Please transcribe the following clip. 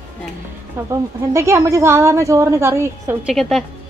അപ്പം എന്തൊക്കെയാ അമ്മച്ചി സാധാരണ ചോറിന് കറി ഉച്ചക്കത്തെ?